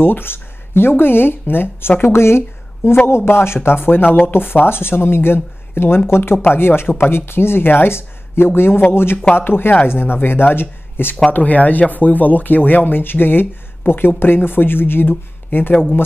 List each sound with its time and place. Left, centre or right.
0.0 s speech: left
2.1 s speech: left
11.3 s speech: left